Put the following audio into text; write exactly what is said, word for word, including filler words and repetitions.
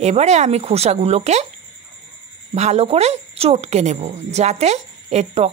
এবারে আমি খোসাগুলোকে ভালো করে চটকে নেব, যাতে এর টক।